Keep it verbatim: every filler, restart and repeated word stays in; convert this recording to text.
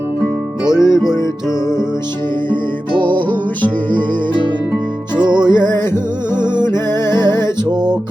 물 붓듯이 부으시는 주의 은혜.